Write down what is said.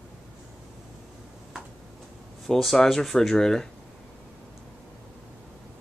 Full-size refrigerator.